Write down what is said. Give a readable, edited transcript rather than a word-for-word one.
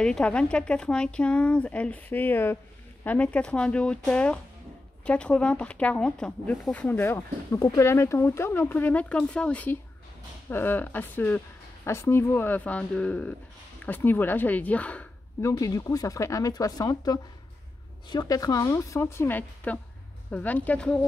Elle est à 24,95 €, elle fait 1,82 m hauteur, 80 par 40 de profondeur. Donc on peut la mettre en hauteur, mais on peut les mettre comme ça aussi, à ce niveau, enfin à ce niveau-là, j'allais dire. Donc et du coup, ça ferait 1,60 m sur 91 cm. 24 €.